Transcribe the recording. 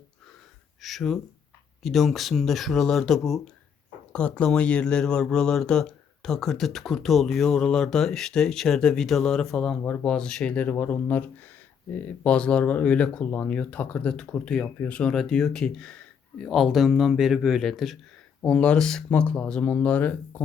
Şu gidon kısmında şuralarda bu katlama yerleri var. Buralarda takırtı tukurtu oluyor. Oralarda işte içeride vidaları falan var. Bazı şeyleri var. Onlar bazıları var öyle kullanıyor. Takırtı tukurtu yapıyor. Sonra diyor ki aldığımdan beri böyledir. Onları sıkmak lazım. Onları.